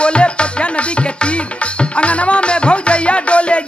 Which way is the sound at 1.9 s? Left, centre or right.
Left.